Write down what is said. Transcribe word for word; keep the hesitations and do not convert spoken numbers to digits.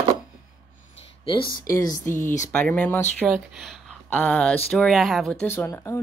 This is the Spider-Man monster truck. Uh, story I have with this one. Oh.